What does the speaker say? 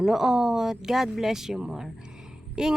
Nood. God bless you more. Ingat.